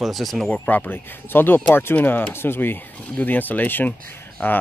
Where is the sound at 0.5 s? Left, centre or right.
Left.